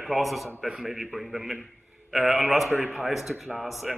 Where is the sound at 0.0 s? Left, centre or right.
Centre.